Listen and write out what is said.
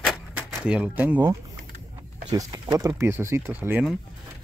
Este ya lo tengo. Si es que cuatro piececitos salieron.